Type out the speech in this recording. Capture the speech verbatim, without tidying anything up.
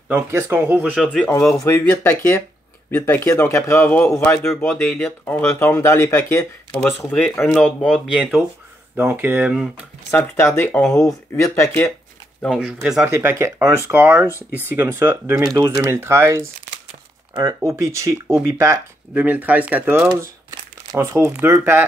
Donc, qu'est-ce qu'on rouvre aujourd'hui? On va ouvrir huit paquets. huit paquets. Donc, après avoir ouvert deux boîtes d'Elite, on retombe dans les paquets. On va se rouvrir une autre boîte bientôt. Donc, euh, sans plus tarder, on rouvre huit paquets. Donc, je vous présente les paquets. Un Scars, ici comme ça, deux mille douze deux mille treize. Un O P C Hobby Pack deux mille treize quatorze. On se trouve deux packs.